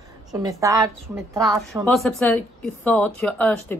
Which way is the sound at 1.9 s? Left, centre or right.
Centre.